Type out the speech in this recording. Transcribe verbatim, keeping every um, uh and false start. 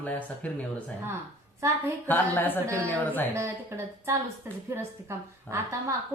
आणलाय असा फिरण्यावरच आहे. हा, सारखं इकडं आणलाय असा तिकडं, फिरण्यावरच आहे. इकडं तिकडं चालूच त्याचं फिरस्ती काम. आता मा.